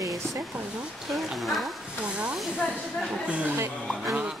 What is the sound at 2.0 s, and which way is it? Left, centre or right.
Speech, right.